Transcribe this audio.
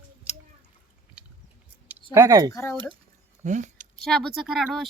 काय काय? खरावड. हं? शाबूचं खराडो.